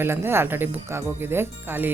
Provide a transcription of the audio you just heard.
ಅಂದರೆ already book ಆಗೋಗಿದೆ, ಖಾಲಿ.